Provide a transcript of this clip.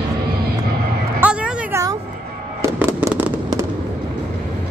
Oh, there they go.